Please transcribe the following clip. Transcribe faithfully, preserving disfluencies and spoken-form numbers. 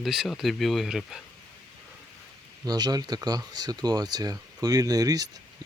Десятий білий гриб. На жаль, така ситуація. Повільний ріст.